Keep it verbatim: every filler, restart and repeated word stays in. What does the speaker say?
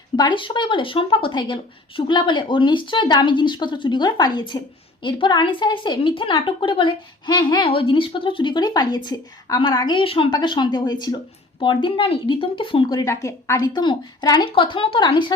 বাড়ির সবাই বলে, শম্পা কোথায় গেল? শুক্লা বলে, ও নিশ্চয়ই দামি জিনিসপত্র চুরি করে পালিয়েছে। এরপর আনিসা এসে মিথ্যে নাটক করে বলে, হ্যাঁ হ্যাঁ, ও জিনিসপত্র চুরি করেই পালিয়েছে, আমার আগেই ওই শম্পাকে সন্দেহ হয়েছিল। পরদিন রানী রিতমকে ফোন করে ডাকে, আর রিতমও রানীর কথা মতো রানীর সাথে।